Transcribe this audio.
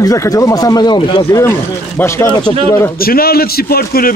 Güzel katılım Hasan Bey'den olmuş. Bak görüyor musun? Başkan ve topçuları. Çınarlık Spor Kulübü.